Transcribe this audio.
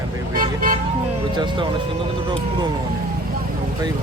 এখান থেকে বেরিয়ে। ওই চার্চটা অনেক সুন্দর, কিন্তু ওটা পুরোনো অনেক, ওটাই।